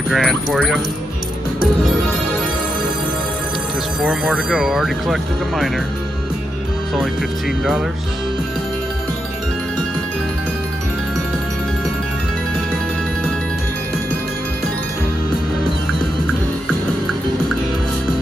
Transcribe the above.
Grand for you. Just four more to go. Already collected the minor. It's only $15.